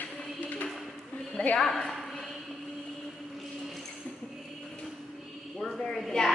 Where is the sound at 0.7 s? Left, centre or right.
Centre.